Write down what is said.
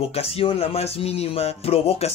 Vocación, la más mínima provocación.